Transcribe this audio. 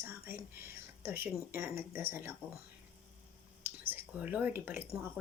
Sa akin. Tapos yun, nagdasal ako. Sabi ko, "Lord, ibalik mo ako."